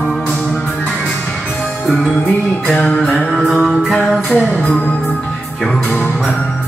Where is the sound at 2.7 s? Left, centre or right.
Centre.